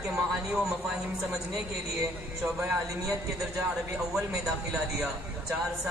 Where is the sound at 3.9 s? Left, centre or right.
Centre.